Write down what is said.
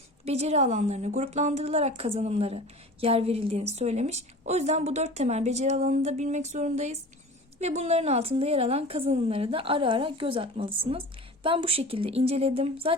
Beceri alanlarına gruplandırılarak kazanımları yer verildiğini söylemiş. O yüzden bu dört temel beceri alanını da bilmek zorundayız. Ve bunların altında yer alan kazanımlara da ara ara göz atmalısınız. Ben bu şekilde inceledim. Zaten